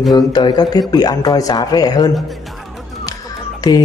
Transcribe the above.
Hướng tới các thiết bị Android giá rẻ hơn. Thì